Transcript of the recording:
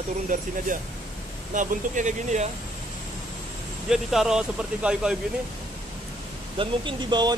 Turun dari sini aja. Nah, bentuknya kayak gini ya. Dia ditaruh seperti kayu-kayu gini. Dan mungkin di bawah.